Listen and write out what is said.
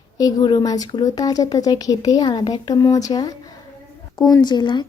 এই গুঁড়ো মাছগুলো তাজা তাজা খেতে আলাদা একটা মজা। কোন জেলা?